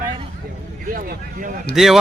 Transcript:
देवा.